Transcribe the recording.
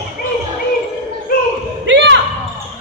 Yeah.